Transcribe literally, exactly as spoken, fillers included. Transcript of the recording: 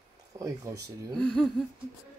可愛い顔してるよ。